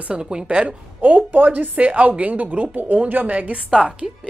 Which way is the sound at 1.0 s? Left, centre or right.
Right.